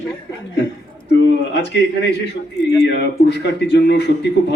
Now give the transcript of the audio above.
তো আজকে এখানে এসে সত্যি এই পুরস্কারটির জন্য সত্যি খুব ভালো।